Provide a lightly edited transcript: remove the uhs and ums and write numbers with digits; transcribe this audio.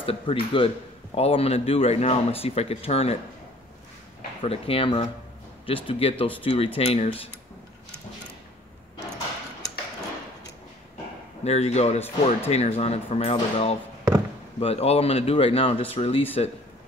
Pretty good. All I'm going to do right now, I'm going to see if I could turn it for the camera just to get those two retainers. There you go, there's four retainers on it for my other valve. But all I'm going to do right now is just release it.